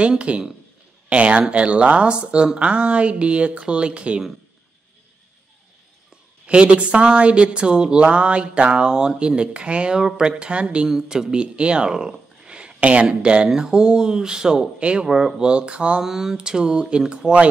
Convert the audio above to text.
Thinking, and at last an idea clicked him. He decided to lie down in the cave pretending to be ill, and then whosoever will come to inquire.